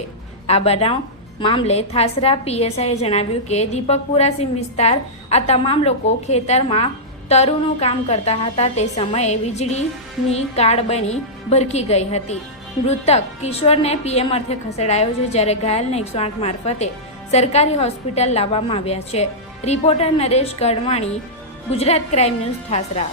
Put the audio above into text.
આ બનાવ મામલે ઠાસરા પીએસઆઈએ જણાવ્યું કે દીપકપુરા સીમ વિસ્તાર આ તમામ લોકો ખેતરમાં તરુનું કામ કરતા હતા, તે સમયે વીજળીની કાળ બની ભરખી ગઈ હતી. મૃતક કિશોરને પીએમ અર્થે ખસેડાયો છે, જ્યારે ઘાયલને 108 મારફતે સરકારી હોસ્પિટલ લાવવામાં આવ્યા છે. Reporter Naresh Gadwani, Gujarat crime news, Thasra.